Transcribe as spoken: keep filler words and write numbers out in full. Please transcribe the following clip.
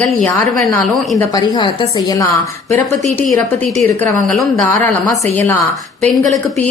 யார் வேணாலும் இந்த பரிகாரத்தை செய்யலாம். பிறப்பு தீட்டு இறப்பு தீட்டு இருக்கிறவங்களும் தாராளமா செய்யலாம். பெண்களுக்கு.